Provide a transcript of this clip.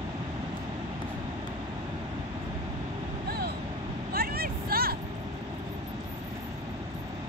No. Why do I suck?